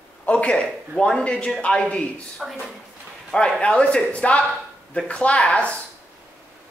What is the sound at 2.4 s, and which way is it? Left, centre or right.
Speech, centre.